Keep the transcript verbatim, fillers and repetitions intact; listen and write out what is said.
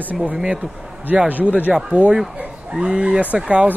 Esse movimento de ajuda, de apoio, e essa causa.